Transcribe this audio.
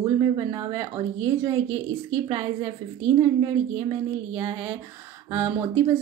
में बना हुआ है। और ये जो है ये इसकी प्राइस है 1500। ये मैंने लिया है मोती।